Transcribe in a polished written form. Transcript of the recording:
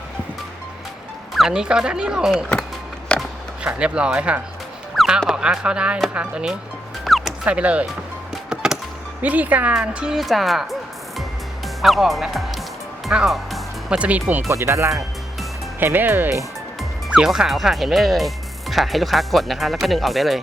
อันนี้ก็ด้านนี้ลง ค่ะเรียบร้อยค่ะ อ้าออกอ้าเข้าได้นะคะ ตัวนี้ ใส่ไปเลย วิธีการที่จะ เอาออกนะคะ อ้าออกมันจะมีปุ่มกดอยู่ด้านล่าง เห็นไหมเอ่ย สีขาวๆค่ะ เห็นไหมเอ่ยค่ะ ให้ลูกค้ากดนะคะ แล้วก็ดึงออกได้เลย